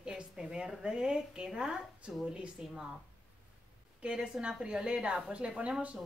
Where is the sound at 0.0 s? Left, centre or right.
Centre.